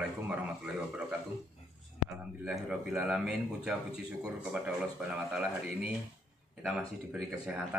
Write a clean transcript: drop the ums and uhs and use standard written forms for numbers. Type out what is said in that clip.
Assalamualaikum warahmatullahi wabarakatuh. Alhamdulillahirabbil alamin. Puja puji syukur kepada Allah Subhanahu wa taala, hari ini kita masih diberi kesehatan.